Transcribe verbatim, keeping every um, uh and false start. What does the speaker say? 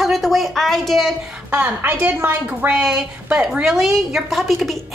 Color it the way I did. Um, I did mine gray, but really your puppy could be